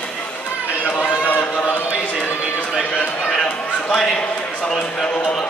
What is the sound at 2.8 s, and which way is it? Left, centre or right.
Speech, left.